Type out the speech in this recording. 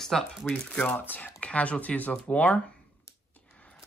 Next up, we've got Casualties of War.